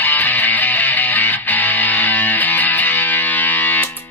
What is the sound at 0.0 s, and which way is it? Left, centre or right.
Music, left.